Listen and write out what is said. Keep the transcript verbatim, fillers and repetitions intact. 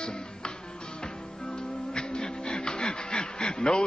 No.